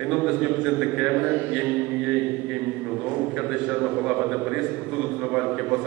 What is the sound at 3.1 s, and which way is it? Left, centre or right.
A man's voice, centre.